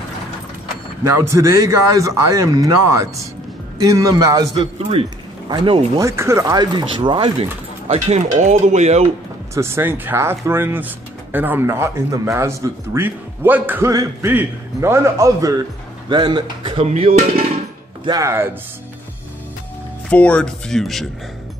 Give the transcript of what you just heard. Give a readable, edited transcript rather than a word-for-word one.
Now today, guys, I am not in the Mazda 3. I know, what could I be driving? I came all the way out to St. Catharines and I'm not in the Mazda 3. What could it be? None other than Camila's dad's Ford Fusion.